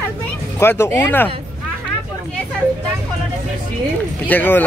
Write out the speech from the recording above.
¿Cuánto? ¿Una? Ajá, porque esas dan colores. Sí. Ya.